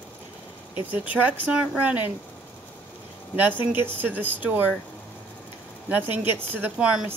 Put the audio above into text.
If the trucks aren't running, nothing gets to the store, nothing gets to the pharmacy.